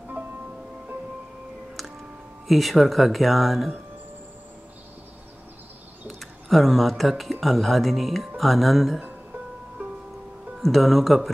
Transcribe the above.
ईश्वर का ज्ञान और माता की आह्लादिनी आनंद दोनों का।